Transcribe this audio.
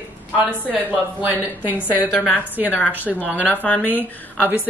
Honestly, I love when things say that they're maxi and they're actually long enough on me. Obviously,